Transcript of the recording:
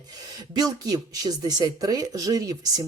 Білків 63, жирів